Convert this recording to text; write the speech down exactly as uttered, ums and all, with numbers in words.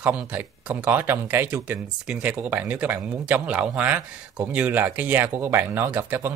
Không thể không có trong cái chu trình skincare của các bạn nếu các bạn muốn chống lão hóa cũng như là cái da của các bạn nó gặp các vấn.